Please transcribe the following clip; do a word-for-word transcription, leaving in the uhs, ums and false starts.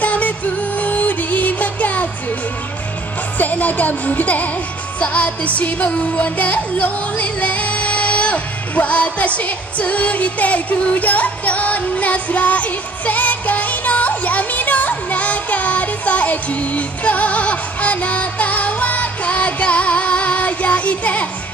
ため振りまかず背中向けて去ってしまう One day lonely land。私ついてくよ。どんな辛い世界の闇の中でさえ、きっとあなたは輝いて。